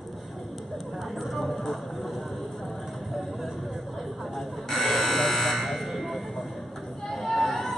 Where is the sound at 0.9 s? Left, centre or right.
Centre.